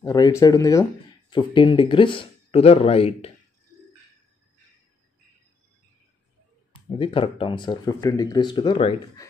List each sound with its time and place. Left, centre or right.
0.0 s speech: centre
6.7 s speech: centre